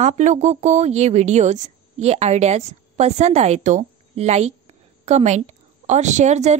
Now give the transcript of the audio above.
आप लोगों को ये वीडियोज़, ये आइडियाज़ पसंद आए तो लाइक, कमेंट और शेयर ज़रूर।